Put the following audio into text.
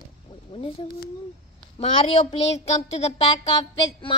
Wait, when is it? Mario, please come to the back office.